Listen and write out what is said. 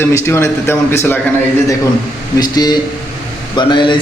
মিষ্টি বানাইতে তেমন কিছু লাগে না। এই যে দেখুন মিষ্টি বানাইলে।